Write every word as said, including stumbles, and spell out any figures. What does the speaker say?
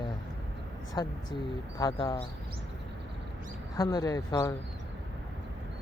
산지, 바다, 하늘의 별.